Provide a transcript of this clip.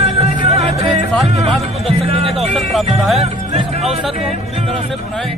इतने साल के बाद उनको दर्शन करने का अवसर प्राप्त हो रहा है, उस अवसर को हम पूरी तरह से भुनाएं।